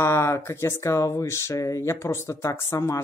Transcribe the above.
Как я сказала выше, я просто так сама.